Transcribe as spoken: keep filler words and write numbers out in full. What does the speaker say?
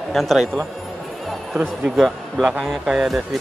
Ya, antara itulah. Terus juga belakangnya kayak ada.